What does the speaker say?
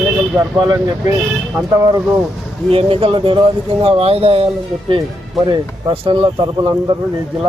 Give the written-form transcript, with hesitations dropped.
ఎన్నికలు జరపాలని చెప్పి, అంతవరకు ఈ ఎన్నికలు నిరవధికంగా వాయిదా వేయాలని చెప్పి మరి ట్రస్టర్ల తరపున అందరూ ఈ జిల్లా.